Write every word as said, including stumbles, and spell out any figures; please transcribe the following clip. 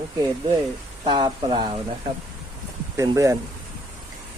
งเกตด้วยตาเปล่านะครับ เพื่อนๆ